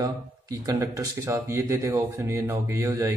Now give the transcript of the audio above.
कि कंडक्टर्स के साथ ये दे देगा ऑप्शन, ये ना हो ये हो जाएगी।